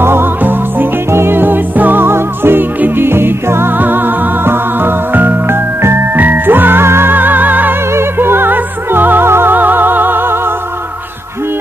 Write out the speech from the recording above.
Sing a new song, Chiquitita. Try once more.